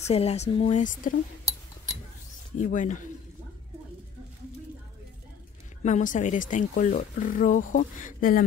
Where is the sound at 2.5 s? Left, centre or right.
Left.